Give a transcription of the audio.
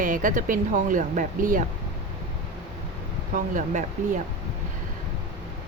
ก็จะเป็นทองเหลืองแบบเรียบ ทองเหลืองแบบเรียบ